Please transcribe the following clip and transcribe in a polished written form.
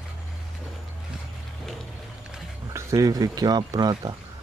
Você vê que é uma planta.